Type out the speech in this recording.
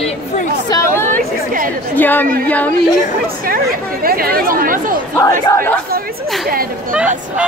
Fruit salad. Yummy, yummy. Okay, as long as we're scared of them, that's fine.